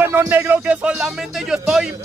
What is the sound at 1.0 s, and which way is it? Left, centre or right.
Speech, centre.